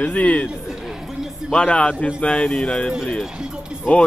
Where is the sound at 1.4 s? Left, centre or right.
Centre.